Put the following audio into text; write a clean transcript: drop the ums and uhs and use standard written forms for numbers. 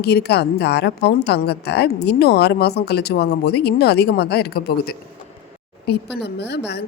வாங்கியிருக்க அந்த அரை பவுன் தங்கத்தை இன்னும் 6 மாதம் கழித்து வாங்கும்போது இன்னும் அதிகமாக தான் இருக்க போகுது. இப்போ நம்ம பேங்க்.